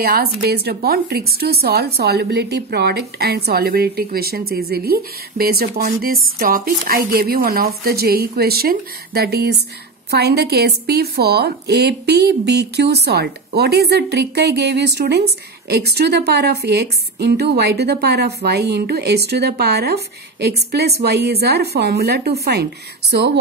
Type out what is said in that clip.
Asked based upon tricks to solve solubility product and solubility questions easily. Based upon this topic, I gave you one of the JEE question, that is find the KSP for APBQ salt. What is the trick I gave you, students? X to the power of x into y to the power of y into s to the power of x plus y is our formula to find. So